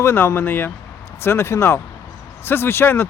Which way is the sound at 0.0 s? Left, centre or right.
Left.